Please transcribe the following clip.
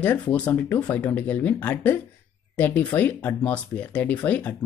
470 to 520 Kelvin at 35 atmosphere, 35.